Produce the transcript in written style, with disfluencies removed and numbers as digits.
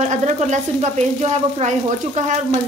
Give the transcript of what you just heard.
और अदरक और लहसुन का पेस्ट जो है वो फ्राई हो चुका है और।